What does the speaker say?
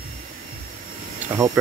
I hope